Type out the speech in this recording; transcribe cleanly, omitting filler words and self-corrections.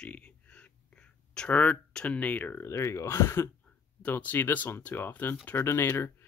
Turtonator. There you go. Don't see this one too often. Turtonator.